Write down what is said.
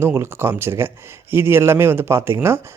உங்களுக்கு காமிச்சிருக்கேன். இது எல்லாமே வந்து பார்த்திங்கன்னா.